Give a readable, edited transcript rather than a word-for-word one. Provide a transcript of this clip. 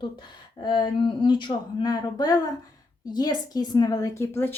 Тут нічого не робила. Є скіс невеликий плеча.